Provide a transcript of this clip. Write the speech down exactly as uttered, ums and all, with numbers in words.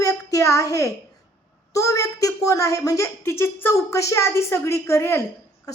व्यक्ती आहे तो व्यक्ती कोण आहे, म्हणजे तिची चौकशी आधी सगळी करेल. का?